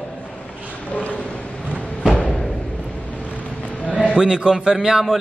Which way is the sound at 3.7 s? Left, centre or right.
Left.